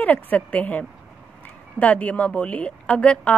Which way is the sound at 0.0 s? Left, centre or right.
Centre.